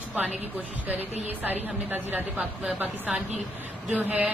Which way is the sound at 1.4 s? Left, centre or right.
Right.